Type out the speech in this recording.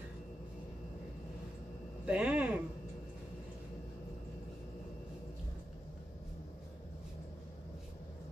Boom.